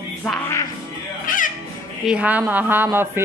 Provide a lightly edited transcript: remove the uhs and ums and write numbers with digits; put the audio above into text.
Die haben ein Hammerfest.